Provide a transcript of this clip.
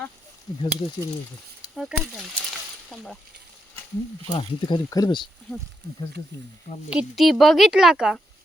घसघस. हो का? सांभाळा. का इथे खाली खाली बस. घसघस. किती बघितला का?